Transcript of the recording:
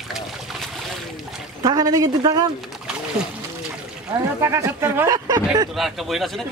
তাকান এদিকে, একটু তাকান। তোর একটা বই আছে।